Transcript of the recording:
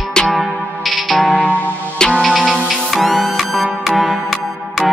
(no speech)